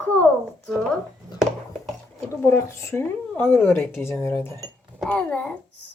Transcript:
Oldu. Burada borak suyu ağır ağır ekleyeceksin herhalde. Evet.